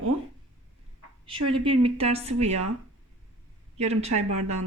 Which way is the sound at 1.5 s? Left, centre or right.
Centre.